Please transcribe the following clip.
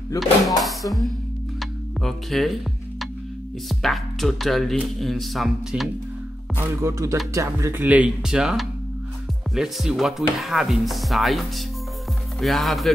Looking awesome. Okay, it's packed totally in something. I will go to the tablet later. Let's see what we have inside. We have a